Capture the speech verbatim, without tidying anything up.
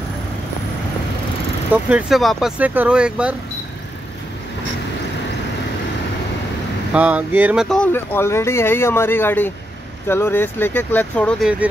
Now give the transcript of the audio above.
तो फिर से वापस से करो एक बार। हाँ, गियर में तो ऑलरेडी है ही हमारी गाड़ी। चलो रेस लेके क्लच छोड़ो धीरे धीरे।